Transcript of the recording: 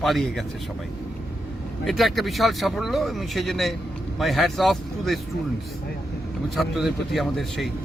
পালিয়ে গেছে সবাই। এটা একটা বিশাল সাফল্য এবং সেই জন্য my hats off to the students এবং ছাত্রদের প্রতি আমাদের সেই।